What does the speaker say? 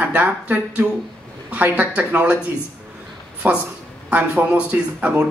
Adapted to high-tech technologies. First and foremost is about